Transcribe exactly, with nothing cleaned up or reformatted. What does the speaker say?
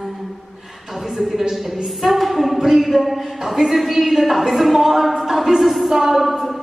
Talvez apenas a missão cumprida, talvez a vida, talvez a morte, talvez a sorte.